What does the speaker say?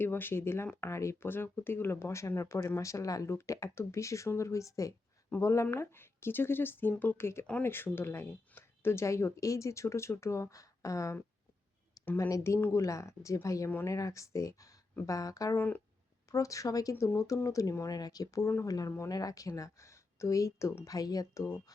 বসিয়ে দিলাম। আর এই প্রজাপতিগুলো বসানোর পরে মাশাআল্লাহ লুকটা এত বেশি সুন্দর হইছে। বললাম না, কিছু, কিছু সিম্পল কেক অনেক সুন্দর লাগে। তো যাই হোক, এই যে ছোট, ছোট আ মানে দিনগুলা যে ভাইয়া মনে রাখছে, বা কারণ সবাই কিন্তু নতুন, নতুনই মনে রাখে, পুরনো হলে আর মনে রাখে না। তো এই তো ভাইয়া তো।